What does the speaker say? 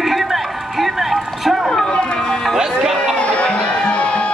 Let's go.